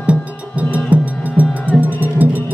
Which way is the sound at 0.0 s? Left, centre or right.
Centre.